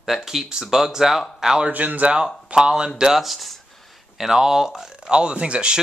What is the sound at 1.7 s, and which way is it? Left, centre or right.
Speech, right.